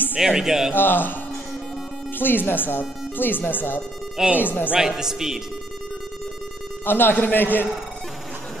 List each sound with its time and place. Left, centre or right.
0.3 s speech: centre
0.7 s speech: left
2.1 s speech: left
4.7 s speech: centre
6.9 s speech: left